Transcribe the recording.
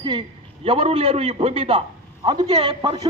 ఎవరూ లేరు ఈ భూమి మీద. అందుకే పరిశుద్ధ.